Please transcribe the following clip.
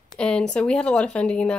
And so we had a lot of fun doing that.